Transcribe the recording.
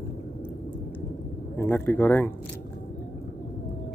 Enak digoreng.